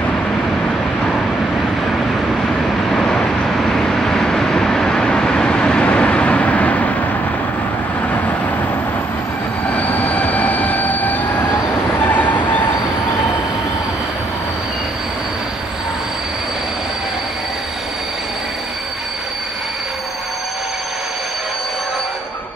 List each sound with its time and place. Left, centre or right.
3.0 s vehicle: centre; by 6.9 s left
9.7 s train: left